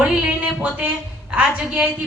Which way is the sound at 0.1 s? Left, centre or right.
Centre.